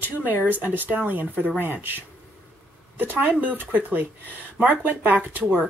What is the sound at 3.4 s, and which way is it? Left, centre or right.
Speech, right.